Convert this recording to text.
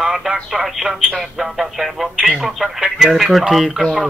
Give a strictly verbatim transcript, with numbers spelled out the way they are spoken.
Doctor Ashraf साहबजादा साहब, ठीक हो सर? खैरियत? बिल्कुल ठीक हूँ।